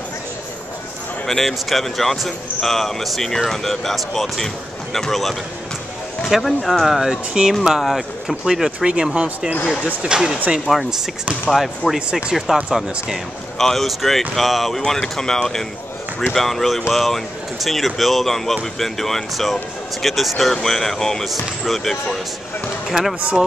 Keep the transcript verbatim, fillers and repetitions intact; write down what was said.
My name's Kevin Johnson. Uh, I'm a senior on the basketball team, number eleven. Kevin, uh, team uh, completed a three-game homestand here, just defeated Saint Martin sixty-five forty-six. Your thoughts on this game? Uh, it was great. Uh, we wanted to come out and rebound really well and continue to build on what we've been doing. So to get this third win at home is really big for us. Kind of a slow